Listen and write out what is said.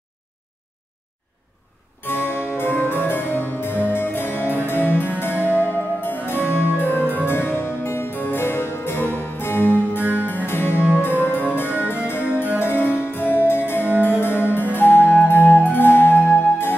(no speech)